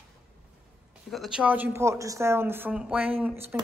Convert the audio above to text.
You've got the charging port just there on the front wing. It's been